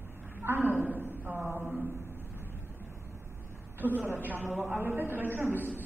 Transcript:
ანუ თუ სწორად ჩამოვაყალიბეთ, დღეს ჩვენ.